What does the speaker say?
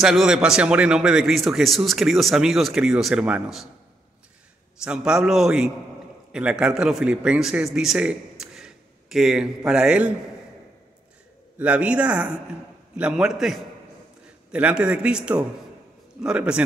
Saludo de paz y amor en nombre de Cristo Jesús, queridos amigos, queridos hermanos. San Pablo hoy, en la carta a los Filipenses, dice que para él la vida y la muerte delante de Cristo no representan.